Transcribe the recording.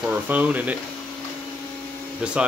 For our phone, and it decided.